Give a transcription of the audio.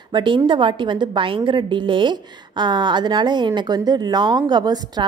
But இந்த வாட்டி வந்து பயங்கர டிலே. அதனால் எனக்கு வந்து லாங் ஹவர்ஸ்.